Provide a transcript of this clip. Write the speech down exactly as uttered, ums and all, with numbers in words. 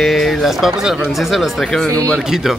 Eh, las papas a la francesa las trajeron en un barquito.